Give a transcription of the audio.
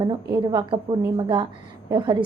ఏరువాక పూర్ణిమగా వ్యవహరిస్తారు.